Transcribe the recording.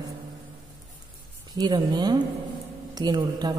फिर हमें 3 उल्टा।